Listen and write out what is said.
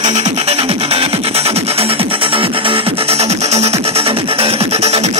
(no speech)